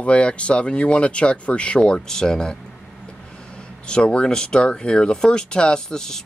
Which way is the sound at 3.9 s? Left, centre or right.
Centre.